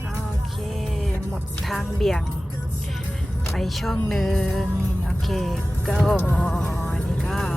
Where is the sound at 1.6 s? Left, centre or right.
Centre.